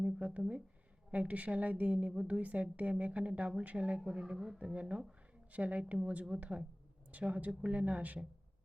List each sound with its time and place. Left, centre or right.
0.0 s a woman's voice: right